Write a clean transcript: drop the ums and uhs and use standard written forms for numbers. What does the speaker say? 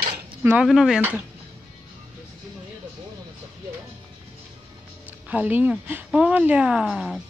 9,90. Ralinho. Olha!